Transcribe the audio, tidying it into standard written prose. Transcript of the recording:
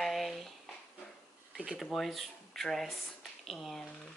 To get the boys dressed and